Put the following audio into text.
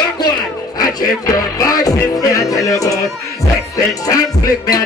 One, I Jim Brown badness, me I tell you about. Extension click me I